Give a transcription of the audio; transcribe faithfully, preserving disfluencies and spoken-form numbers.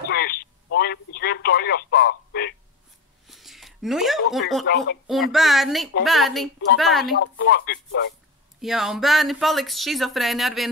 Un viņi grib to iestāstīt. Nu jā, un, un, un, un bērni, bērni, bērni. Jā, un bērni paliks šizofrēni arvien.